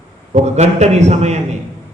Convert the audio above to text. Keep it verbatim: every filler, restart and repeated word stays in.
ఒక గంట నీ సమయాన్ని.